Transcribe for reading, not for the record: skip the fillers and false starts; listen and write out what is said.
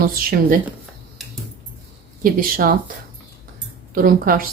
Şimdi gidişat, durum karşısında.